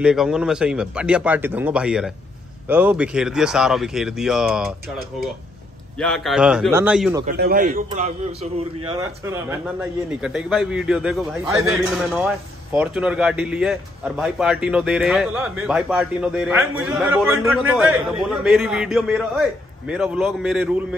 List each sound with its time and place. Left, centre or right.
0.0 s speech: centre
5.9 s speech: centre
7.2 s a man's voice: right; by 20.7 s centre